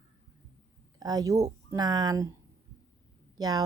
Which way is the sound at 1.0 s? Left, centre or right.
Centre.